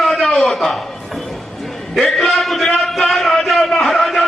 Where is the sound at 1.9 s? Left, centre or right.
Centre.